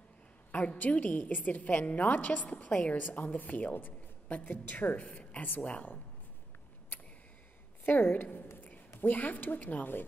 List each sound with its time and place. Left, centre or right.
0.5 s a woman's voice: left
7.8 s a sound: left
8.9 s speech: left